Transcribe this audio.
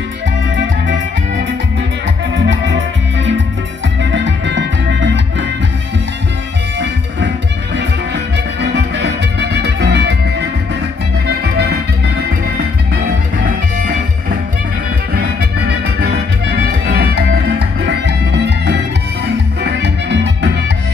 (no speech)